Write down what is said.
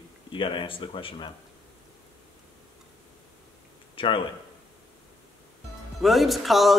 You got to answer the question, man. Charlie. Williams College.